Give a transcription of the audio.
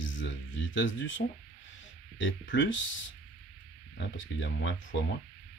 Vitesse du son, et plus, hein, parce qu'il y a moins fois moins,